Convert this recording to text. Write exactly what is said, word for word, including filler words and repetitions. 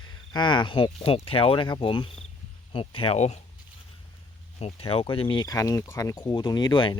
ห้าหกหกแถวนะครับผม หกแถว หกแถวก็จะมีคันคันคูตรงนี้ด้วย